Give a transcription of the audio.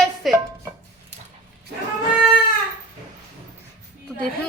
এসছে। তো দেখুন।